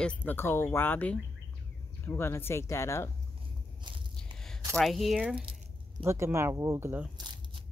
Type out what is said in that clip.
It's the kohlrabi. I'm going to take that up. Right here, look at my arugula.